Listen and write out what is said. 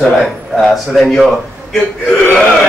So then you're.